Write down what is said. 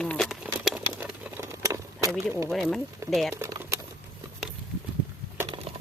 น้อง ถ่ายวิดีโอบ่ได้มันแดด